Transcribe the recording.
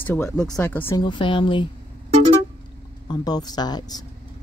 To what looks like a single family on both sides.